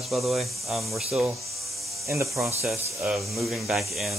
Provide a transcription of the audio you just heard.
By the way, we're still in the process of moving back in.